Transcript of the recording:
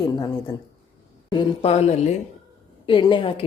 ನಾನು ಇದನ್ನು ಒಂದು ಪಾನಲ್ಲಿ ಎಣ್ಣೆ ಹಾಕಿ.